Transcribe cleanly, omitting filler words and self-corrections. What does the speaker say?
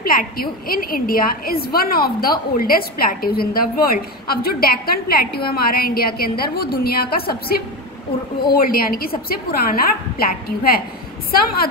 Plateau in India is one of the oldest plateaus in the world. अब जो Deccan plateau है हमारा India के अंदर, वो दुनिया का सबसे ओल्ड यानी कि सबसे पुराना प्लेट्यू है। Some